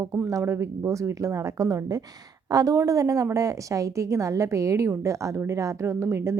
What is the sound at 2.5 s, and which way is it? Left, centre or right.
Speech, right.